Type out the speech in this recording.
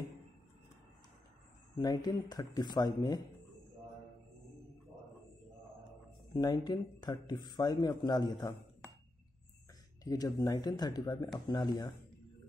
1935 में अपना लिया था। ठीक है, जब 1935 में अपना लिया।